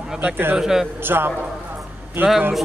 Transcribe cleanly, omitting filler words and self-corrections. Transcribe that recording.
No takiego, że trochę